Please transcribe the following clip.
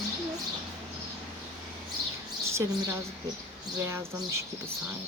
Yok. Dişlerim biraz bir beyazlamış gibi sanki.